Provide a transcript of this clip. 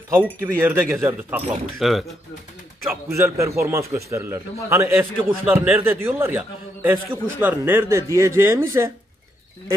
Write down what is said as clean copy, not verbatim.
Tavuk gibi yerde gezerdi takla kuş. Evet. Çok güzel performans gösterirlerdi. Hani eski kuşlar nerede diyorlar ya. Eski kuşlar nerede diyeceğimize.